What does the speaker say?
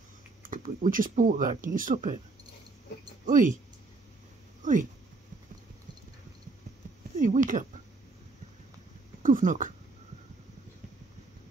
We just bought that. Can you stop it? Oi! Oi! Hey, wake up. Goofnook.